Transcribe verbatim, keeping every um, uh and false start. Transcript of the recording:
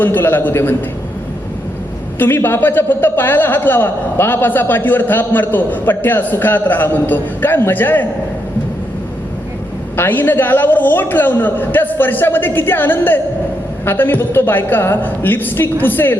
पण तुला लागू दे म्हणते. तुम्ही बापाच्या फक्त पायाला हात लावा, बाप असा पाठीवर थाप मारतो, पठ्ठ्या सुखात राहा म्हणतो. काय मजा आहे. आईनं गालावर ओठ लावणं, त्या स्पर्शामध्ये किती आनंद आहे. आता मी बघतो बायका लिपस्टिक पुसेल.